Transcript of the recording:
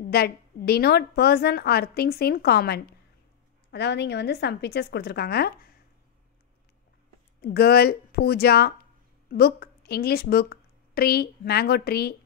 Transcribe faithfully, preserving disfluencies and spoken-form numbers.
That denote person or things in common. அதாவது இங்கே வந்து some pictures கொடுத்துருக்காங்க. Girl, Pooja, book, English book, tree, mango tree.